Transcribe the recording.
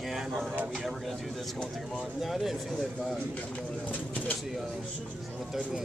Again, or are we ever going to do this going through your mind? No, I didn't feel that vibe, especially with 31.